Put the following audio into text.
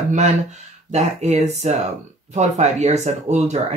A man that is 45 years and older.